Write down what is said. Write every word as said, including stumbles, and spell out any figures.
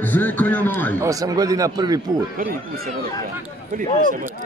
Zeko Jamaj. Osam godina prvi put. Prvi put se vole. Prvi put se vole.